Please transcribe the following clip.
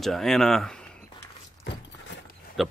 And the